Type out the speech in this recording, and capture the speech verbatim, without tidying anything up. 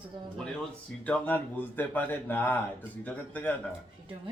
ওরে ও সিটং আর বলতে পারে না, এটা সিটংয়ের থেকে না।